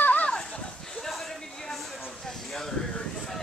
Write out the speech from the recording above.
No, but I mean, you have to. The other area.